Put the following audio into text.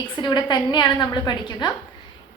ിലൂടെ തന്നെയാണ് നമ്മൾ പഠിക്കുക.